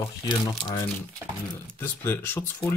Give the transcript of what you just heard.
Auch hier noch eine Display-Schutzfolie.